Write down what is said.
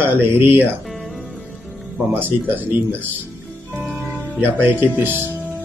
Alegría, mamacitas lindas. Llapaykipis.